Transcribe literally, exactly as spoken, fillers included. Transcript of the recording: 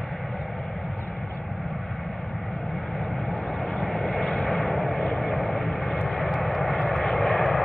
(no speech)